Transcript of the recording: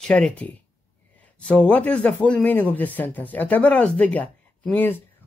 Charity. So what is the full meaning of this sentence? اعتبرها صدقة. It means.